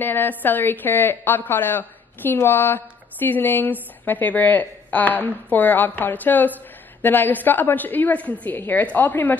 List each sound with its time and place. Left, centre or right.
0.0 s a woman's voice: left